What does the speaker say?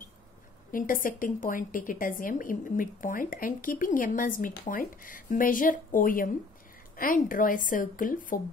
Intersecting point, take it as M, midpoint, and keeping M as midpoint, measure OM and draw a circle for